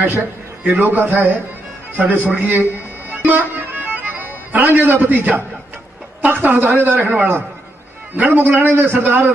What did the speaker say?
है। ये लोक गाथा है साडे स्वर्गीय रांझे दा भतीजा, तख्त हजारे दा रहण वाला, गढ़ मुगलाने दे सरदार।